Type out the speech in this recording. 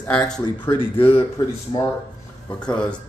It's actually pretty good, pretty smart, because